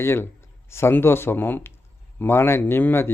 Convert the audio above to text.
சந்தோஷமும் மன நிம்மதி.